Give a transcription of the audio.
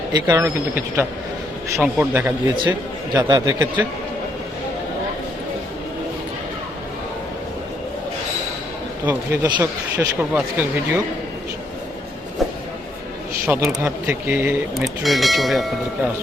এই কারণে কিন্তু কিছুটা সংকট দেখা দিয়েছে যাতায়াতের ক্ষেত্রে। তো প্রিয় দর্শক, শেষ করবো আজকের ভিডিও। সদরঘাট থেকে মেট্রো রেলে চড়ে আপনাদেরকে।